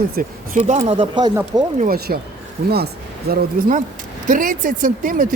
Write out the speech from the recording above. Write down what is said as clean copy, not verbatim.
Сюди треба пхати наповнювача. У нас зараз от візьмемо 30 см.